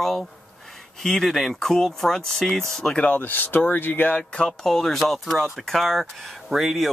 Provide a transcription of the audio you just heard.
Heated and cooled front seats. Look at all the storage you got. Cup holders all throughout the car. Radio.